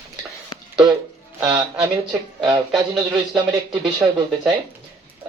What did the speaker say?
তো আমি হচ্ছে কাজী নজরুল ইসলামের একটি বিষয় বলতে চাই।